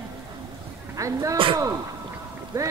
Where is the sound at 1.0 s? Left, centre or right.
Right.